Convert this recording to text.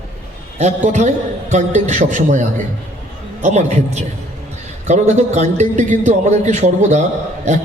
এক কথায় কন্টেন্ট সবসময় আগে আমার ক্ষেত্রে। কারণ দেখো, কন্টেন্টই কিন্তু আমাদেরকে সর্বদা এক।